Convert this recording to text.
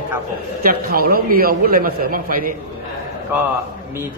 ครับผม จากเข่าแล้วมีอาวุธอะไรมาเสริมบ้างไฟต์นี้ ก็มี